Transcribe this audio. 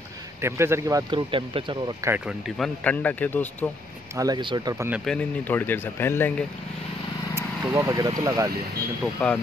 Temperature की बात करूँ, टेम्परेचर हो रखा है 21, ठंडक है दोस्तों। हालांकि स्वेटर पहनने पहनी नहीं, थोड़ी देर से पहन लेंगे। टोपा वगैरह तो लगा लिया, लेकिन टोपा।